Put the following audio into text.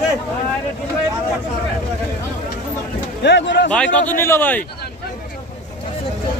ভাই কত নিল ভাই?